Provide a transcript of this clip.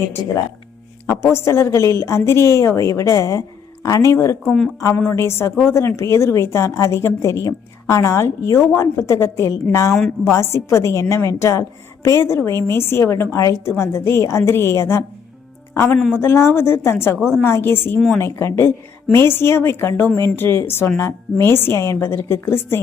ஏற்றுகிறார். அப்போஸ்தலர்களில் அந்திரேயாவை விட அனைவருக்கும் அவனுடைய சகோதரன் பேதுருவை தான் அதிகம் தெரியும். ஆனால் யோவான் புத்தகத்தில் நாம் வாசிப்பது என்னவென்றால், பேதுருவை மேசியாவிடம் அழைத்து வந்ததே அந்திரேயாதான். அவன் முதலாவது தன் சகோதரனாகிய சீமோனை கண்டு மேசியாவை கண்டோம் என்று சொன்னான். மேசியா என்பதற்கு கிறிஸ்து.